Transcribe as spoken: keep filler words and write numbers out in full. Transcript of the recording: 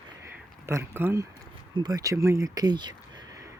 Паркан, бачимо, який.